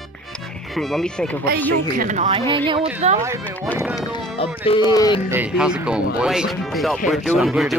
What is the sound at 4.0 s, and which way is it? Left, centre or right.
Speech, left.